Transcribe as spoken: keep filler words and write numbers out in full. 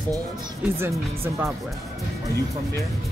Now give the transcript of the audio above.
Falls? Is in Zimbabwe. Are you from there?